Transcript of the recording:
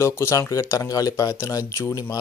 ලෝක කුසලාන ක්‍රිකට් තරඟාවලිය පැවැත්වෙනවා ජූනි.